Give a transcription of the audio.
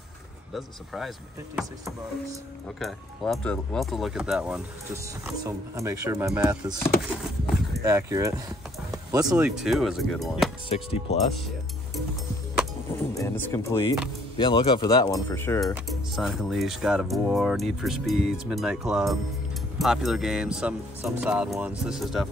Doesn't surprise me. 50, 60 bucks. Okay, we'll have to look at that one just so I make sure my math is accurate. Blitz League 2 is a good one. 60 plus. Yeah. And it's complete. Be on the lookout for that one for sure. Sonic Unleashed, God of War, Need for Speeds, Midnight Club. Popular games, some solid ones. This is definitely